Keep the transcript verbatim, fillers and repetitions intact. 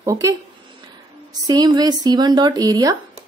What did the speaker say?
Okay, same way C one dot area.